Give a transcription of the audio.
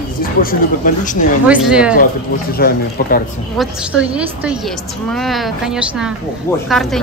Здесь больше любят наличные, а не оплаты платежами по карте. Вот что есть, то есть. Мы, конечно, картой.